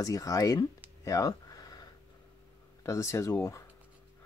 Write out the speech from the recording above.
Rein, ja. Das ist ja so.